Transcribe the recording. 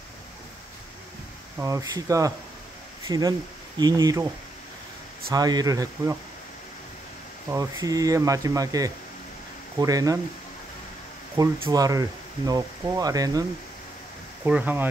휘는 인위로 4위를 했고요. 휘의 마지막에 고래는 골주화를 넣었고 아래는 골항아리.